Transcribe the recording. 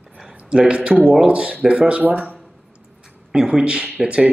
Like two worlds. The first one in which, let's say,